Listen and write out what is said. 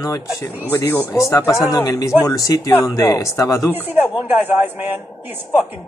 Noche, digo, está pasando en el mismo sitio donde estaba Duke. You see that one guy's eyes, man? He's fucking.